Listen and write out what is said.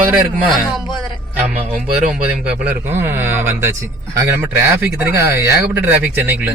9:30 இருக்குமா? 9:30. ஆமா, 9:30 9:45 போல இருக்கும். வந்தாச்சு. அங்க நம்ம டிராஃபிக் தனியாக ஏகப்பட்ட டிராஃபிக் சென்னைக்குள்ள.